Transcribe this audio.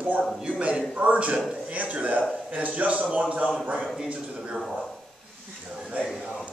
Important. You made it urgent to answer that, and it's just someone telling you to bring a pizza to the beer party. You know, maybe, I don't know.